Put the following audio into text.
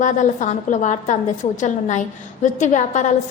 వివాదాల సానుకూల వార్త అందే సూచనలున్నాయి. వృత్తి వ్యాపారాలు.